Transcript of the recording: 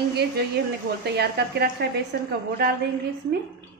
जो ये हमने घोल तैयार करके रखा है बेसन का, वो डाल देंगे इसमें।